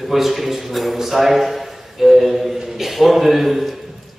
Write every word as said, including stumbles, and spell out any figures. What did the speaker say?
Depois escritos no, no site, onde.